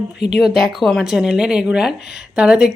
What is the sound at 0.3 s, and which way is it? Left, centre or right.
A woman's voice, centre.